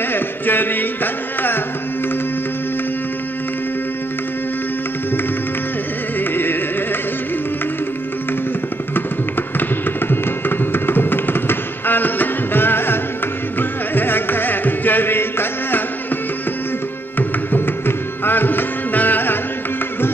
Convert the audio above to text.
చరిత. అల్లనాటి భక్త చరిత. అల్లనాటి.